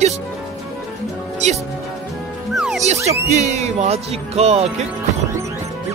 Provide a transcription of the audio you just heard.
よしよしよし、オッケー。マジか。結構。